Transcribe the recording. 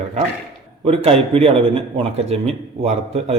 ചേർക്കാം. ഒരു കൈപ്പിടി അളവിന് ഉണക്കച്ചെമ്മീൻ വറുത്ത്.